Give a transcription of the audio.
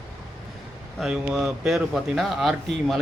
இவங்க பேர் பார்த்தீங்கன்னா ஆர்டி.